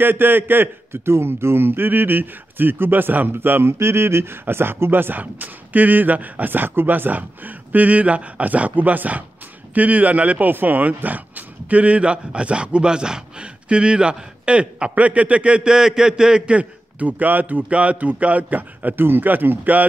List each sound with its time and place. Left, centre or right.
0.0 s a man's voice: right